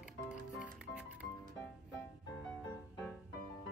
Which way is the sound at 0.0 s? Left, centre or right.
Centre.